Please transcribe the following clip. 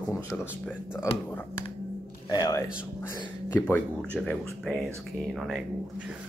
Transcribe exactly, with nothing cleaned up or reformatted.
Qualcuno se lo aspetta. Allora, eh, vabbè, insomma, che poi Gurdjieff è Ouspensky, non è Gurdjieff.